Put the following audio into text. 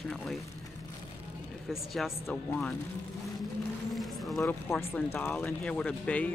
If it's just the one. So a little porcelain doll in here with a baby.